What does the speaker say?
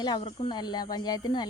അവർക്കും നല്ല, പഞ്ചായത്തിന് നല്ല.